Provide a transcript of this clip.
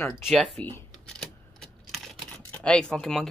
Or Jeffy. Hey, Funky Monkey.